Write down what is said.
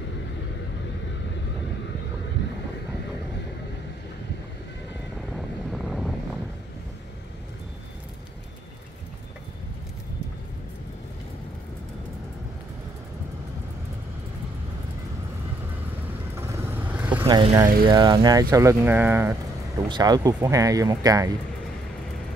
Khúc này ngay sau lưng trụ sở khu phố 2 Mỏ Cày.